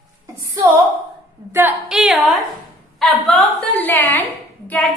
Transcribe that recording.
So the air above the land gets